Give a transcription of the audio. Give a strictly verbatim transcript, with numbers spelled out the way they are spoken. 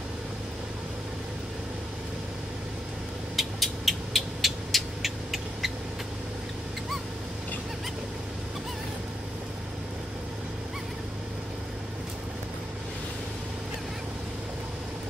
(no speech)